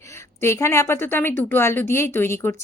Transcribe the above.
তো এখানে আপাতত আমি দুটো আলু দিয়েই তৈরি করছি।